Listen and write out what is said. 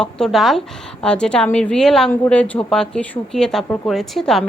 শক্ত ডাল, যেটা আমি রিয়েল আঙ্গুরের ঝোপাকে শুকিয়ে তারপর করেছি। তো আমি